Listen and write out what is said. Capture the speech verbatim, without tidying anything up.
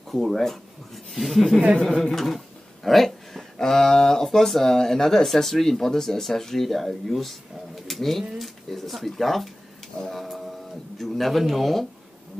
Cool, right? All right. Uh, of course, uh, another accessory, important accessory that I use uh, with me is a speed guard. Uh, you never know.